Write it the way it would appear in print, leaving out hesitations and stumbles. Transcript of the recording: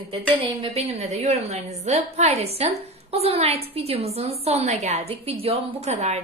Deneyin ve benimle de yorumlarınızı paylaşın. O zaman artık videomuzun sonuna geldik. Videom bu kadar.